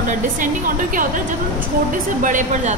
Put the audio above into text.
Descending order क्या होता है? जब हम छोटे से बड़े पर जाते।